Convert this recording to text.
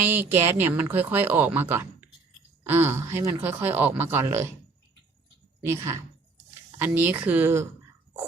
แก๊สเนี่ยมันค่อยๆออกมาก่อน ให้มันค่อยๆออกมาก่อนเลย นี่ค่ะ อันนี้คือ